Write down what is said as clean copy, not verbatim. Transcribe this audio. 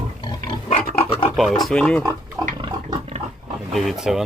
Покупали свиню. Дивіться, вона.